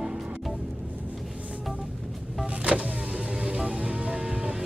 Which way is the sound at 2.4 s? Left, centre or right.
Right.